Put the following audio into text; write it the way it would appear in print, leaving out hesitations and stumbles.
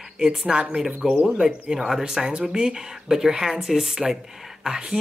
It's not made of gold like, you know, other signs would be, but your hands is like a